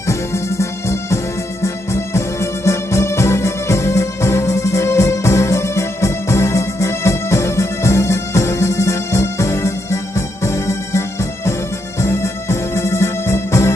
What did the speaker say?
(no speech)